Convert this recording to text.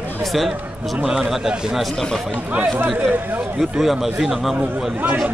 Bruxelles. Bozomona nga na kati ya terrain, staff ya Fally mpo bazobeta. Yo toyamba vie na nga moko.